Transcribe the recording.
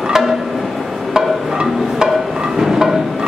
(no speech)